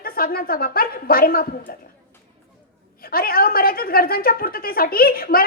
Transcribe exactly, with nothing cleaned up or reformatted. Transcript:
साधनांचा वापर वारेमाप होऊ लागला. अरे, अमर्यादित गरजांच्या पूर्ततेसाठी मला.